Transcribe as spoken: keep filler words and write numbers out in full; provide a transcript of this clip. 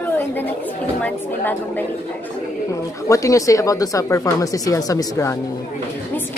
In the next few months, may bagong balita. Hmm. What can you say about dun sa performance ni Xian sa Miss Granny? Miss.